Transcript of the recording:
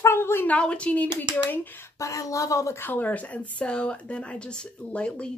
Probably not what you need to be doing, but I love all the colors. And so then I just lightly